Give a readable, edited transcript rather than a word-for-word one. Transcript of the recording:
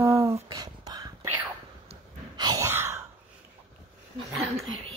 Oh, Cat Hello. Hello, Clary.